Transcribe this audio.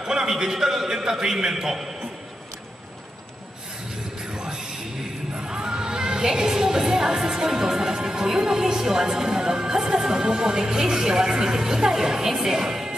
コナミデジタルエンタテインメント。現実の無線アクセスポイントを探して固有の兵士を集めるなど、数々の方法で兵士を集めて部隊を編成。